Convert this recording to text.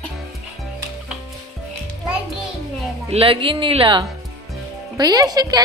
लगीनीला। भैया से क्या।